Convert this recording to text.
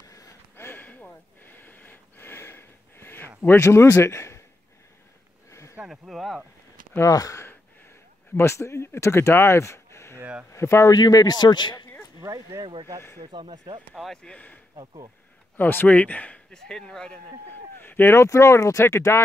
I don't see one. Where'd you lose it? Just kind of flew out. It took a dive. Yeah. If I were you, maybe search. Right up here? Right there where it got, where it's all messed up. Oh, I see it. Oh, cool. Oh, sweet. Just hidden right in there. Yeah, don't throw it. It'll take a dive.